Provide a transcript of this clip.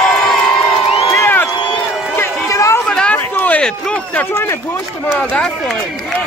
Get over that side. Look, they're trying to push them all that side.